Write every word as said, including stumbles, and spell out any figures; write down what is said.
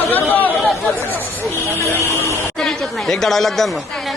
एकदा डायलॉग द्या ना.